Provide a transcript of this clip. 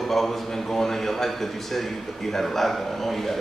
About what's been going on in your life, because you said you had a lot going on. You got